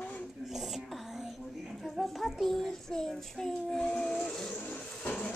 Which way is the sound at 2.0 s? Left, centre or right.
Centre.